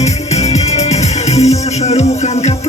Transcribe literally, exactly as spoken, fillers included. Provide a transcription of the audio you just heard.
Наша руханка.